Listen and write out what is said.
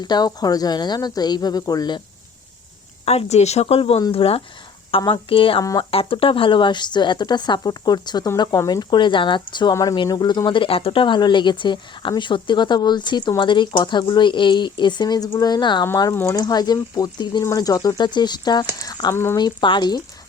তেলটাও খরচ হয় না, জানো তো, এইভাবে করলে। আর যে সকল বন্ধুরা আমাকে এতটা ভালোবাসছো, এতটা সাপোর্ট করছো, তোমরা কমেন্ট করে জানাচ্ছ আমার মেনুগুলো তোমাদের এতটা ভালো লেগেছে, আমি সত্যি কথা বলছি, তোমাদের এই কথাগুলো, এই SMSগুলোই না আমার মনে হয় যে আমি প্রত্যেকদিন মানে যতটা চেষ্টা আমি পারি।